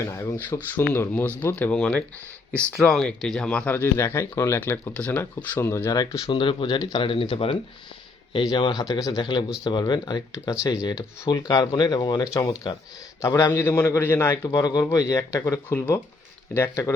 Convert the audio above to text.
না এবং খুব সুন্দর, মজবুত এবং অনেক স্ট্রং একটি। যা মাথাটা যদি দেখাই, কোনো ল্যাক ল্যাক করতেছে না, খুব সুন্দর। যারা একটু সুন্দরের পূজারি তারা এটা নিতে পারেন। এই যে আমার হাতের কাছে দেখালে বুঝতে পারবেন। আর একটু কাছে, এই যে এটা ফুল কার্বনের এবং অনেক চমৎকার। তারপরে আমি যদি মনে করি যে না একটু বড় করবো, এই যে একটা করে খুলবো, এটা একটা করে।